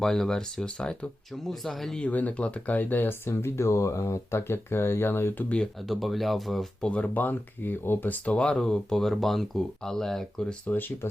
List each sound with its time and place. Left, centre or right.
0.0 s speech: centre
2.0 s speech: centre
5.9 s speech: centre
6.8 s speech: centre
10.7 s speech: left